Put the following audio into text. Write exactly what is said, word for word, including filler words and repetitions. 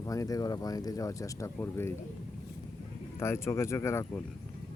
পানি থেকে ওরা পানিতে যাওয়ার চেষ্টা করবেই, তাই চোখে চোখে রাখুন।